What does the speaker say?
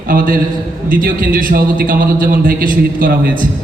আমাদের দ্বিতীয় কেন্দ্রীয় সভাপতি কামারুজ্জামান ভাইকে শহীদ করা হয়েছে।